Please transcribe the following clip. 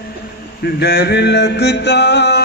डर लगता।